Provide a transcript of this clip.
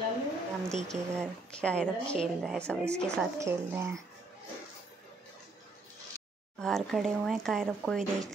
हम दी के घर कायरव खेल रहा है, सब इसके साथ खेल रहे हैं। बाहर खड़े हुए हैं, कायरव को भी देख।